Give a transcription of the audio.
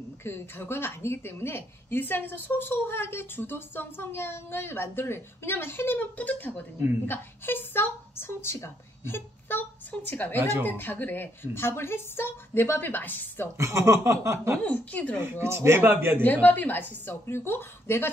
그 결과가 아니기 때문에 일상에서 소소하게 주도성 성향을 만들어내. 왜냐면 해내면 뿌듯하거든요. 그러니까 했어 성취감, 했어 성취감. 애들한테는 다 그래. 밥을 했어, 내 밥이 맛있어. 너무 웃기더라고요. 그치, 내 밥이야, 내 밥. 내 밥이 맛있어. 그리고 내가.